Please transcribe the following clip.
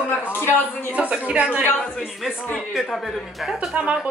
切らずに。そうそう、切らない。切らずにね、すくって食べるみたいな。あと卵。